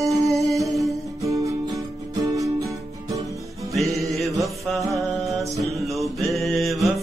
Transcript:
बेवफा सुन लो बेवफा।